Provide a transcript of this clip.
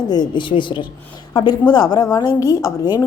இந்த விஸ்வேஸ்வரர். அப்படி இருக்கும்போது அவரை வணங்கி அவர் வேணும்.